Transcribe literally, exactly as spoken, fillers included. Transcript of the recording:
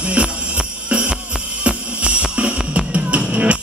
(no speech)